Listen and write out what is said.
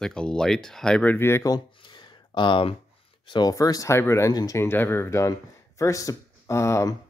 Like a light hybrid vehicle. So first hybrid engine change I've ever done. First